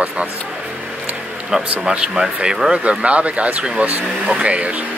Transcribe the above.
Was not so much in my favor. The Malbec ice cream was okay-ish.